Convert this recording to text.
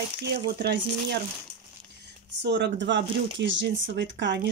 Такие вот размер 42 брюки из джинсовой ткани.